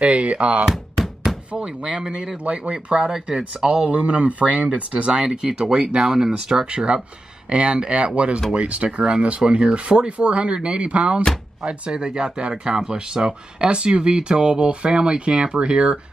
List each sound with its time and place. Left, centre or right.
0.0 s speech: right
1.3 s knock: centre
1.8 s speech: right
2.4 s speech: right
3.0 s speech: centre
3.3 s speech: right; by 6.6 s centre
6.6 s speech: right
8.8 s speech: right
9.8 s speech: right
12.0 s speech: right